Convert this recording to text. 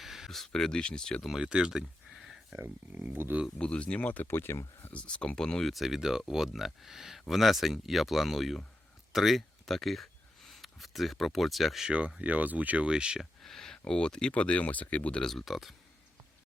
З періодичністю, я думаю, тиждень буду знімати, потім скомпоную це відео в одне. Внесень я планую три таких в цих пропорціях, що я озвучив вище. От, і подивимося, який буде результат.